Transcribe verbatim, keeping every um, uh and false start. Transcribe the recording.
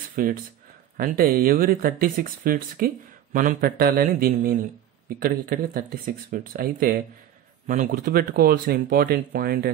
Feets అంటే every thirty six ఫీట్స్కి మనం పెట్టాలని దీని మీనింగ్. ఇక్కడికి ఇక్కడికి thirty six feets. అయితే మనం గుర్తుపెట్టుకోవాల్సిన ఇంపార్టెంట్ పాయింట్.